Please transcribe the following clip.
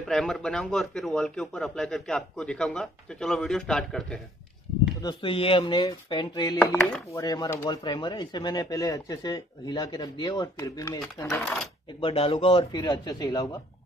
Primer बनाऊंगा और फिर वॉल के ऊपर अप्लाई करके आपको दिखाऊंगा। तो चलो वीडियो स्टार्ट करते हैं। तो दोस्तों ये हमने पेन ट्रे ले ली है और ये हमारा वॉल प्राइमर है। इसे मैंने पहले अच्छे से हिला के रख दिया और फिर भी मैं इसके अंदर एक बार डालूंगा और फिर अच्छे से हिलाऊंगा।